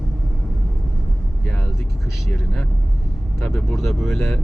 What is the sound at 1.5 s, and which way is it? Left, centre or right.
Vehicle, left.